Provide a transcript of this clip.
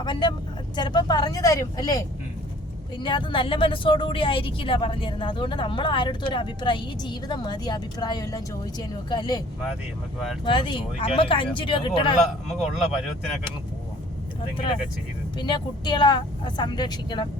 അവന്റെ ചിലപ്പം പറഞ്ഞു തരും അല്ലേ? പിന്നെ അത് നല്ല മനസ്സോടുകൂടി ആയിരിക്കില്ല പറഞ്ഞു തരുന്നത്. അതുകൊണ്ട് നമ്മൾ ആരുടെ ഒരു അഭിപ്രായം, ഈ ജീവിതം മതി അഭിപ്രായം എല്ലാം ചോദിച്ചതിനും ഒക്കെ അല്ലേ? മതി, നമുക്ക് മതി. അമ്മക്ക് 5 രൂപ കിട്ടണം. നമുക്കുള്ള പരുവത്തിനൊക്കെ അങ്ങ് പോവാം, എന്തെങ്കിലുമൊക്കെ ചെയ്ത്. പിന്നെ കുട്ടികളെ സംരക്ഷിക്കണം.